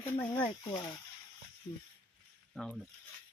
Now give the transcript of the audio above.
కన్నా ఇంకా ఎక్కువ. అవును.